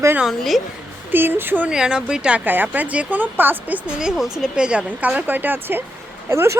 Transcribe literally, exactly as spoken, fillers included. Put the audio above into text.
Only তিনশো নিরানব্বই টাকায়। আপনার যে কোনো পাঁচ পিস নিলেই হোলসেলে পেয়ে যাবেন। কালার কয়টা আছে এগুলো?